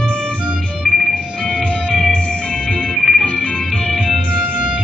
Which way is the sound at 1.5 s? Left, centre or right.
Left.